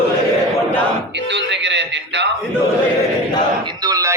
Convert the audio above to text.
హిందువుల దగ్గరే తింటాం, హిందువుల.